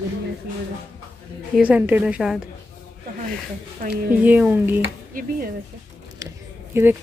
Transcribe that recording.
ये सेंटेड है शायद। हाँ, ये होंगी। ये भी है वैसे। ये देख।